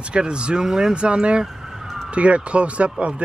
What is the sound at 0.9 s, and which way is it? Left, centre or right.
Speech, right.